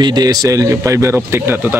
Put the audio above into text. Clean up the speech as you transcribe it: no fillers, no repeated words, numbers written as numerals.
VDSL, yung fiber optic na total.